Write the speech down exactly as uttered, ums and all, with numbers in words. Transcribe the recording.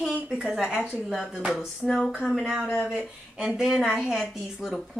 Pink because I actually love the little snow coming out of it. And then I had these little